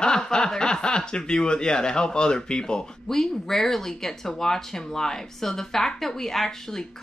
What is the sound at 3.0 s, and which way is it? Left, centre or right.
Speech, centre.